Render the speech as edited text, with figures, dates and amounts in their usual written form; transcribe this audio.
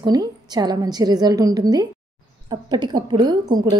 చాలా మంచి రిజల్ట్ ఉంటుంది. అప్పటికప్పుడు కుంకుడు.